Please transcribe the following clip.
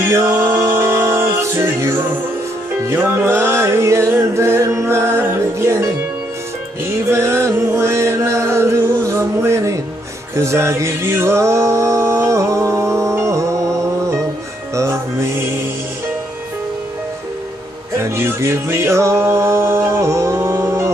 All to you. You're my end and my beginning. Even when I lose, I'm winning. 'Cause I give you all of me, and you give me all.